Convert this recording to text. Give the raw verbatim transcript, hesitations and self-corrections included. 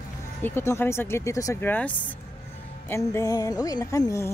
Ikot lang kami saglit dito sa grass. And then, uwi na kami.